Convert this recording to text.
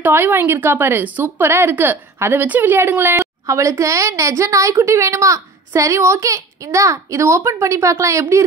டாய் வாங்கியிருக்கா பாரு, சூப்பரா இருக்கு, அதை வச்சு விளையாடுங்களேன். அவளுக்கு நெஜ நாய்க்குட்டி வேணுமா? சரி ஓகே, இந்தா இது ஓபன் பண்ணி பார்க்கலாம் எப்படி.